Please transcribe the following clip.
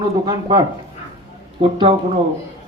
দোকানপাট, কোথাও কোনো।